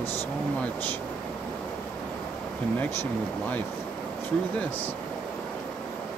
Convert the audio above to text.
So much connection with life through this.